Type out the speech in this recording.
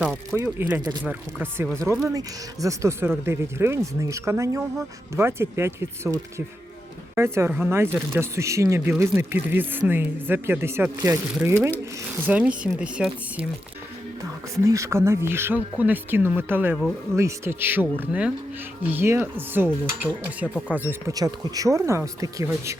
Ставкою. І гляньте, як зверху красиво зроблений. За 149 гривень, знижка на нього 25%. Це органайзер для сушіння білизни підвісний за 55 гривень замість 77. Так, знижка на вішалку, на стіну металеву, листя чорне і є золото. Ось я показую спочатку чорне, ось такі гачки.